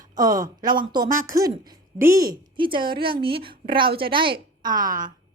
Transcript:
ระวังตัวมากขึ้น ดีที่เจอเรื่องนี้เราจะได้